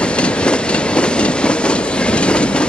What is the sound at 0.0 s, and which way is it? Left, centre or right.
Train, left.